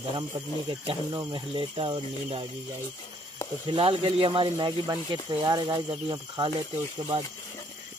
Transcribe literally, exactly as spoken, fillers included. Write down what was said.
धर्मपत्नी के चरणों में लेटा और नींद आ गई गाइस। तो फिलहाल के लिए हमारी मैगी बन के तैयार है गाइस, अभी हम खा लेते हैं, उसके बाद।